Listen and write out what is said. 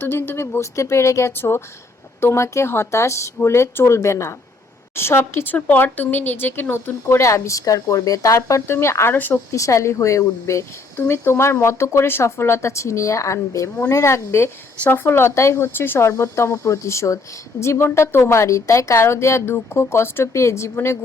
এতদিন তুমি বুঝতে পেরে গেছো তোমাকে হতাশ হলে চলবে না। সব কিছুর পর তুমি নিজেকে নতুন করে আবিষ্কার করবে, তারপর তুমি আরও শক্তিশালী হয়ে উঠবে। তুমি তোমার মতো করে সফলতা ছিনিয়ে আনবে। মনে রাখবে, সফলতাই হচ্ছে সর্বোত্তম প্রতিশোধ। জীবনটা তোমারই, তাই কারো দেয়া দুঃখ কষ্ট পেয়ে জীবনে।